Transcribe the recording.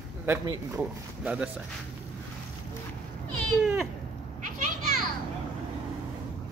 Let me go the other side. I can't go.